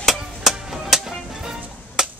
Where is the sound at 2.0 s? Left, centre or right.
Centre.